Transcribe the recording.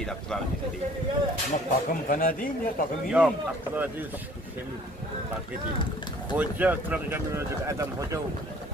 Abdullah Hoca değil. Ama takım fena değil ya, takım iyi. Yok, Abdullah değil, temiz. Farklı değil. Hoca Trabzon'un adam hoca oldu.